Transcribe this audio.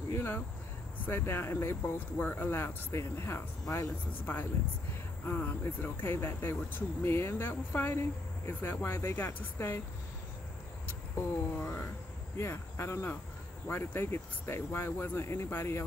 You know, sat down, and they both were allowed to stay in the house. Violence is violence. Is it okay that they were two men that were fighting? Is that why they got to stay? Or, yeah, I don't know. Why did they get to stay? Why wasn't anybody else?